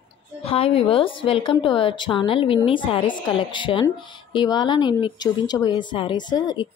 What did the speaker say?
Hi viewers, welcome to our channel Vinny Sarees Collection. ఇవాళ నేను మీకు చూపించబోయే శారీస్.